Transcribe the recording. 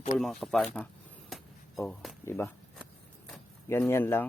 Mga ka-farm ha. Oh, di ba? Ganyan lang.